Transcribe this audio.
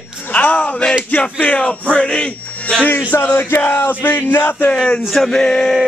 I'll make you feel pretty. These other gals mean nothing to me.